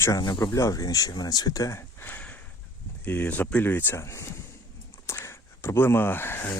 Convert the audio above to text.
Вчора не обробляв, він ще в мене цвіте і запилюється. Проблема.